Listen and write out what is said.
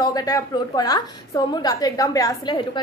Blog এটা upload কৰা। চ' মোৰ গাটো একদম বেয়া আছিলে, সেইটো কাৰণে।